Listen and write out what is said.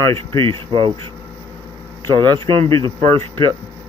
Nice piece, folks. So that's going to be the first